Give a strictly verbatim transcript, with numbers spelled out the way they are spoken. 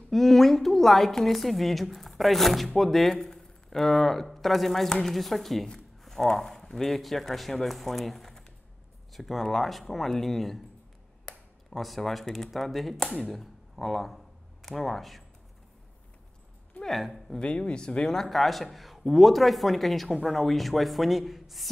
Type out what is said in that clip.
Muito like nesse vídeo pra gente poder uh, trazer mais vídeo disso aqui. Ó, veio aqui a caixinha do iPhone. Isso aqui é um elástico ou uma linha? Nossa, esse elástico aqui tá derretido. Ó lá, um elástico. É, veio isso, veio na caixa. O outro iPhone que a gente comprou na Wish, o iPhone